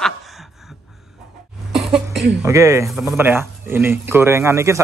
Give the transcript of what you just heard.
Oke, teman-teman ya. Ini gorengan ini.